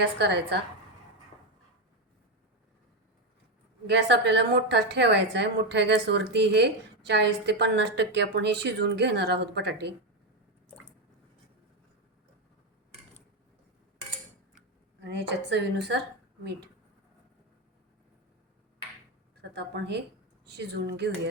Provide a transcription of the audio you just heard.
Gas करायचा. Gas आपल्याला मोठा ठेवायचा आहे. मोठ्या गॅसवरती हे 40 ते 50% आपण हे शिजवून घेणार आहोत बटाटे. आणि ह्याच्यात चवीनुसार मीठ. आता आपण हे शिजवून घेऊया.